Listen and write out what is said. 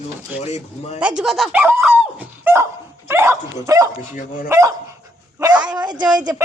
পরে ঘুমায়। এই চুপ কর তো। বেশি। আয়, হয়েছে হয়েছে।